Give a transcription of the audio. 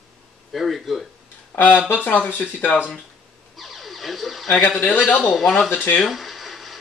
Very good. Books and authors 50,000. Answer? And I got the Daily Double, one of the two.